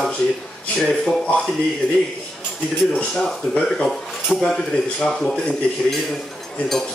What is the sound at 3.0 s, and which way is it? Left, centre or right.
Speech, centre.